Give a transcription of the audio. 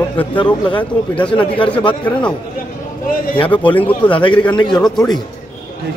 प्रत्यारोप लगाए तो वो पीठासीन अधिकारी से बात करें ना। वो यहाँ पे पोलिंग बूथ तो दादागिरी करने की जरूरत थोड़ी है।